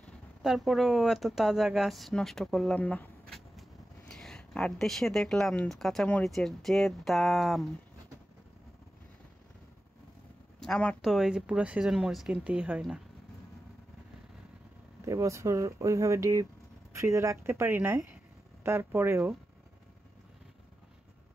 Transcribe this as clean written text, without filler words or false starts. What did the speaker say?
তারপরেও এত তাজা গাছ নষ্ট করলাম না। আর দেশে দেখলাম কাঁচামরিচের যে দাম, আমার তো এই যে পুরো সিজন মরিচ কিনতেই হয় না। এবছর ওইভাবে ডিপ ফ্রিজে রাখতে পারি নাই, তারপরেও।